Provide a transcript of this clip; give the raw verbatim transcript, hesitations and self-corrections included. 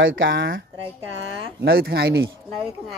ត្រូវការ ត្រូវការ នៅថ្ងៃនេះ នៅថ្ងៃ។